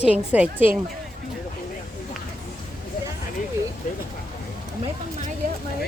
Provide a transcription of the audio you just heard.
จริงสวยจริง ไหมต้นไม้เยอะไหม